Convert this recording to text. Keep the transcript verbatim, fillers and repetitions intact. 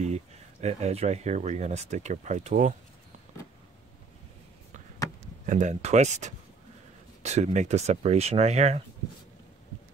The edge right here where you're gonna stick your pry tool, and then twist to make the separation right here.